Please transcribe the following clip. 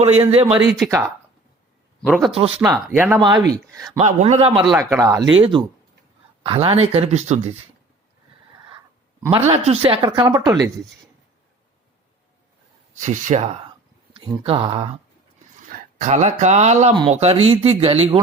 ఎందే మరీచిక, మృగతృష్ణ, ఎండమావి మా ఉన్నదా మరలా అక్కడ? లేదు. అలానే కనిపిస్తుంది ఇది. మరలా చూస్తే అక్కడ కనపడటం లేదు ఇది. శిష్య, ఇంకా కలకాల మొకరీతి గలిగు.